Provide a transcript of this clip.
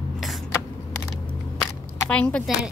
If I can put that